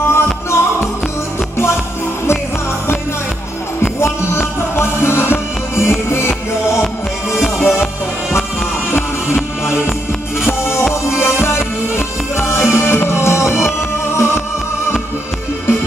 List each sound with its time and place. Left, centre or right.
0.1 s music: left
4.0 s music: left
7.4 s music: centre
8.9 s music: left
11.1 s music: left